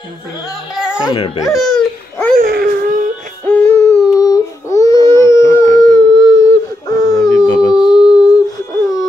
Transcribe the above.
Come here, baby. It's okay, baby. I love you, Bubba.